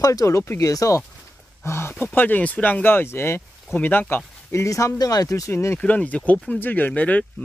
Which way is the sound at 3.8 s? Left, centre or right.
Left.